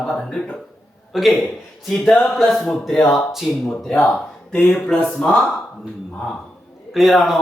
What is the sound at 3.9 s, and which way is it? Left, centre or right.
Speech, left.